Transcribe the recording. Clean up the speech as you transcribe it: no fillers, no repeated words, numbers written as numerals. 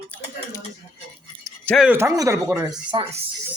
제가 요 당구대를 보고는.